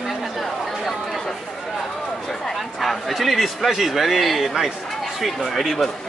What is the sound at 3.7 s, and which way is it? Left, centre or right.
A man's voice, centre.